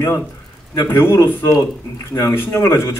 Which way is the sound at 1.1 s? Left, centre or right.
Left.